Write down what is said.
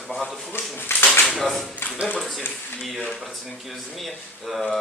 Багато порушень, якраз і виборців, і працівників ЗМІ.